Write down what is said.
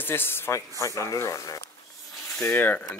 Is this fighting another one now? There and.